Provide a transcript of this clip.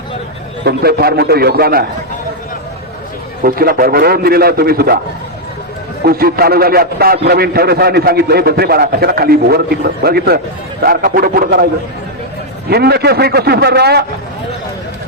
तुमचं फार मोठं योगदान आहे. कुस्तीला भरभरून दिलेलं आहे तुम्ही सुद्धा. कुस्ती चालू झाली आत्ताच प्रवीण ठवरे सरांनी सांगितलं, हे बसरे बाळा, कशाला खाली वर तिकडं बघितलं, सारखा पुढं पुढं करायचं. हिंद केसरी कुस्ती स्पर्धा.